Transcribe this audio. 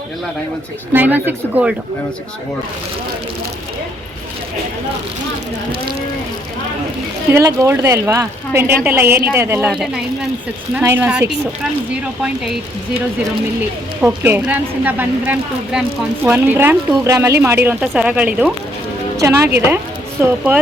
ಎಲ್ಲ 916. 916 gold. 916 gold. ಇದೆಲ್ಲ ಗೋಲ್ಡ್ದೆ ಅಲ್ವಾ? ಪೆಂಡೆಂಟ್ ಎಲ್ಲ ಏನಿದೆ ಅದೆಲ್ಲ ಅದೇ. 916. 916. From 0.800 milli. Grams ಇಂದ 1 gram, 2 gram. 1 gram, 2 ಗ್ರಾಮಲ್ಲಿ ಮಾಡಿರುವಂಥ ಸರಗಳಿದು. ಚೆನ್ನಾಗಿದೆ. So per.